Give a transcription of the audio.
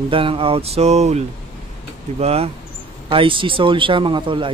Ganda ng outsole. Diba? Icy sole siya mga tol.